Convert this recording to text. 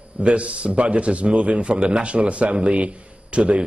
This budget is moving from the National Assembly to the